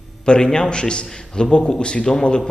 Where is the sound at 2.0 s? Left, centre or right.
Centre.